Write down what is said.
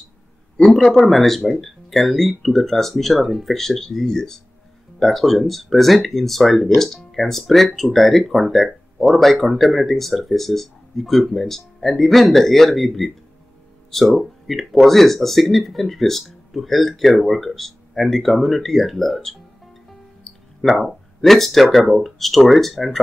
Improper management can lead to the transmission of infectious diseases. Pathogens present in soiled waste can spread through direct contact or by contaminating surfaces, equipments, and even the air we breathe. So, it poses a significant risk to healthcare workers and the community at large. Now, let's talk about storage and